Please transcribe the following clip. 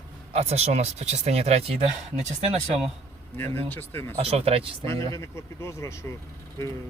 А це що у нас по частині третій йде? Не частина сьома? Ні, не частина. А що в третій частині У мене йде? виникла підозра, що ви